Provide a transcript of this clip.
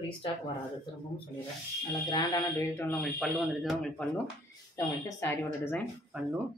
Restock வராது, திரும்பவும் சொல்லிடுறேன். நல்லா கிராண்டான டூயல் டோனில் உங்களுக்கு பல்லு வந்துடுது. உங்களுக்கு பல்லு, இது உங்களுக்கு சாரியோட டிசைன் பல்லு.